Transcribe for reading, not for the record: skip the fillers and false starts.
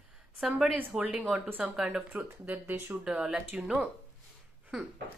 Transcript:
Somebody is holding on to some kind of truth that they should let you know.